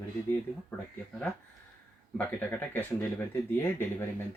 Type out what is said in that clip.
দিয়ে দেবো। প্রোডাক্টটি আপনারা বাকি টাকাটা ক্যাশ অন ডেলিভারিতে দিয়ে ডেলিভারি ম্যান।